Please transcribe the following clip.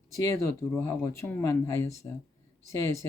지혜도 두루하고 충만하여서 새.